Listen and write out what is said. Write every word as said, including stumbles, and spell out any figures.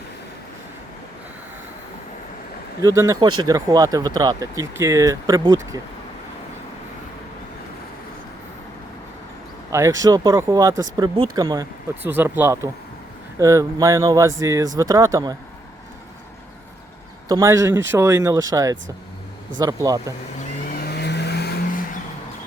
Люди не хочуть рахувати витрати, тільки прибутки. А якщо порахувати з прибутками оцю зарплату, е, маю на увазі з витратами, то майже нічого і не лишається з зарплати.